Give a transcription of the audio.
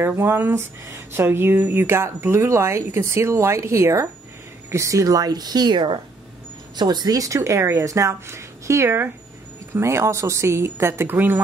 Ones. So you got blue light. You can see the light here. You can see light here. So it's these two areas. Now here, you may also see that the green